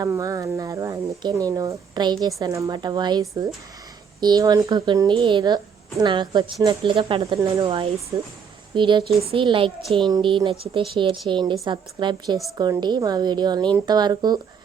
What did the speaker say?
అమ్మా అన్నారు. అందుకే నేను ట్రై చేశాను అన్నమాట వాయిస్. ఏమనుకోకండి, ఏదో నాకు వచ్చినట్లుగా పెడుతున్నాను వాయిస్. వీడియో చూసి లైక్ చేయండి, నచ్చితే షేర్ చేయండి, సబ్స్క్రైబ్ చేసుకోండి మా వీడియోని. ఇంతవరకు.